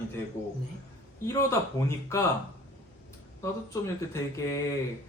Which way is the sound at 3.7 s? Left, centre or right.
Centre.